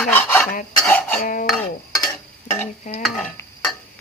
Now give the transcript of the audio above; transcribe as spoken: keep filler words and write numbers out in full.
ผัดกะเพรา นี่ค่ะ